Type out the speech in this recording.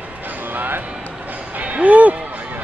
Live. Woo!